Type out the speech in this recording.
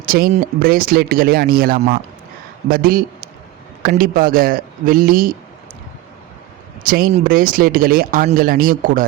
Chain பிரேஸ்லெட்டுகளை அணியலாமா? பதில்: கண்டிப்பாக வெள்ளி செயின் பிரேஸ்லெட்டுகளை ஆண்கள் அணியக்கூடாது.